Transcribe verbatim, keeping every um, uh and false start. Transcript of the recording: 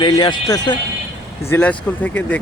Rally আসতেছে জেলা school থেকে।